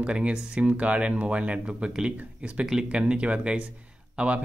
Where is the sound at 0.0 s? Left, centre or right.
Right.